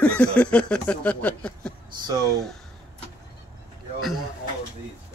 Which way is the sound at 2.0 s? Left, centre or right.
Centre.